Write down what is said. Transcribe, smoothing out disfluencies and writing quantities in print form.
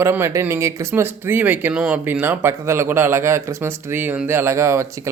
அப்புறமேட்டு நீங்கள் Christmas tree வைக்கணும் அப்படின்னா பக்கத்தில் கூட அழகாக கிறிஸ்மஸ் ட்ரீ வந்து அழகாக வச்சுக்கலாம்.